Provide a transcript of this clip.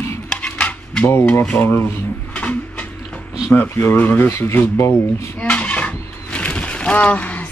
Bowl. I thought it was snapped together. I guess it's just bowls. Yeah.